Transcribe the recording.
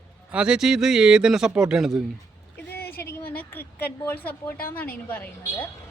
ആ ചേച്ചി, ഇത് ഏതിന് സപ്പോർട്ട് ചെയ്യണത്? ഇത് ശരിക്കും പറഞ്ഞാൽ ക്രിക്കറ്റ് ബോൾ സപ്പോർട്ടാന്നാണ് ഇതിന് പറയുന്നത്.